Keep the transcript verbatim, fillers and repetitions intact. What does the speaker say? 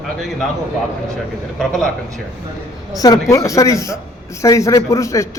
ಹಾಗಾಗಿ ನಾನು ಒಬ್ಬ ಆಕಾಂಕ್ಷಿ ಆಗಿದ್ದೇನೆ, ಪ್ರಬಲ ಆಕಾಂಕ್ಷಿ ಆಗಿದ್ದೇನೆ. ಸರ್ ಪು- ಸರ್ ಈ ಸರ್ ಈ ಸರಿ ಪುರುಷರು ಎಷ್ಟು?